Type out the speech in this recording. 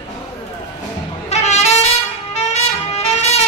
(no speech)